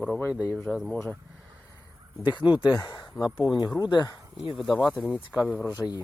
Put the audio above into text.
Скоро вийде і вже зможе дихнути на повні груди і видавати мені цікаві врожаї.